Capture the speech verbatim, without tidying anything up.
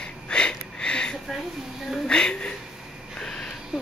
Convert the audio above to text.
You surprised me, though.